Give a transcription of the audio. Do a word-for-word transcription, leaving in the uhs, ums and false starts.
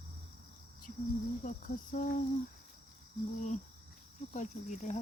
지금 무가 커서 무 솎아주기를 하고.